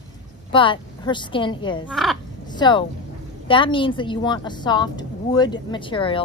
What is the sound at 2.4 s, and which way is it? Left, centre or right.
Speech, centre.